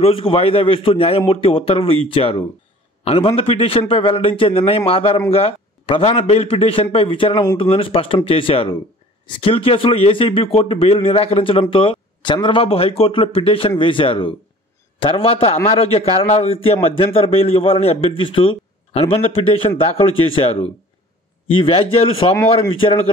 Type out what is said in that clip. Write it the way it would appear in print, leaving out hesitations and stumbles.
రోజుకు వాయిదా వేస్తూ న్యాయమూర్తి ఉత్తర్వులు ఇచ్చారు. అనుబంధ పిటిషన్పై వెల్లడించే నిర్ణయం ఆధారంగా ప్రధాన బెయిల్ పిటిషన్పై విచారణ ఉంటుందని స్పష్టం చేశారు. స్కిల్ కేసులో ACB court bail నిరాకరించడంతో చంద్రబాబు హైకోర్టులో పిటిషన్ వేశారు. తర్వాత అనారోగ్య కారణాల రీత్యా మధ్యంతర బెయిల్ ఇవ్వాలని అభ్యర్థిస్తూ అనుబంధ పిటిషన్ దాఖలు చేశారు. ఈ వ్యాజ్యాలు సోమవారం విచారణకు.